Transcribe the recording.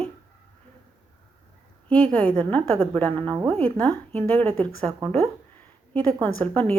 ಈಗ ಇದನ್ನು ತೆಗೆದುಬಿಡೋಣ ನಾವು. ಇದನ್ನ ಹಿಂದೆಗಡೆ ತಿರುಗಿಸಾಕೊಂಡು ಇದಕ್ಕೊಂದು ಸ್ವಲ್ಪ ನೀರು.